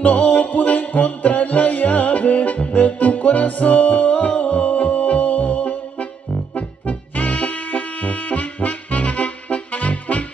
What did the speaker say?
No pude encontrar la llave de tu corazón.